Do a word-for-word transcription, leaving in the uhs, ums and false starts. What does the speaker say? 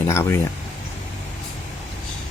นะครับพี่เนี่ย